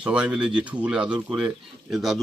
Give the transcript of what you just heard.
সবাই মিলে জেঠু বলে আদর করে দাদু।